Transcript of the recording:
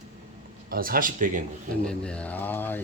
한 40대 개 뭐. 네네네. 아.